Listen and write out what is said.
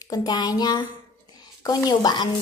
Con trai nha. Có nhiều bạn.